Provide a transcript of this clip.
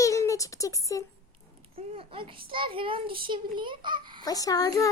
Elinle çekeceksin. Arkadaşlar her an düşebilir. Başardı.